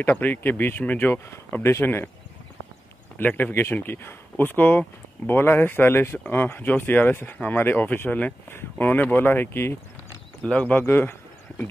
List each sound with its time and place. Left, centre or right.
0.0 s speech: left
3.2 s speech: left